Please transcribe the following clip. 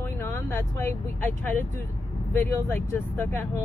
Going on. That's why I try to do videos like just stuck at home.